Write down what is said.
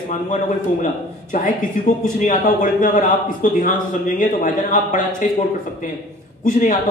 मानूंगा ना कोई फॉर्मूला, चाहे किसी को कुछ नहीं आता हो गणित में, अगर आप इसको ध्यान से समझेंगे तो भाईजान आप बड़ा अच्छा स्कोर कर सकते हैं। कुछ नहीं आता।